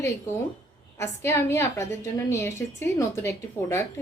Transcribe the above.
আলাইকুম। আজকে আমি আপনাদের জন্য নিয়ে এসেছি নতুন একটি প্রোডাক্ট।